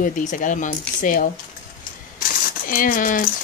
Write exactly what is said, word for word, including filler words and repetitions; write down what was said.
Of these. I got them on sale. And